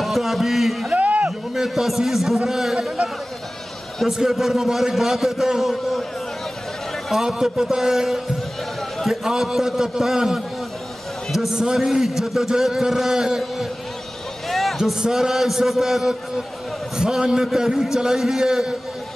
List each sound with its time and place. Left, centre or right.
0.0 s a man's voice: centre
0.9 s a sound: right
1.5 s a man's voice: centre
4.1 s a man's voice: centre
7.1 s a man's voice: centre
14.5 s a sound: centre
14.8 s a man's voice: centre
17.0 s a man's voice: centre